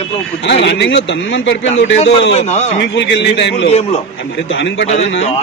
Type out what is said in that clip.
Running లో దన్మని పడిపోయింది ఒకటి ఏదో స్విమ్మింగ్ పూల్ కి వెళ్ళిన టైంలో. గేమ్ లో. మరి దానికి పడ్డదన్నా.